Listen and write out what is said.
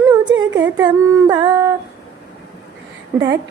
Jagadamba.